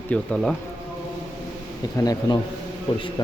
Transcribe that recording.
দ্বিতীয় তলা, এখানে এখনও পরিষ্কার।